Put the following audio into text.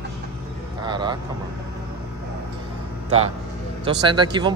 Caraca, mano. Tá. Então saindo daqui, vamos